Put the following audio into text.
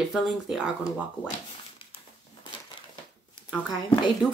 Feelings, they are going to walk away. Okay? They do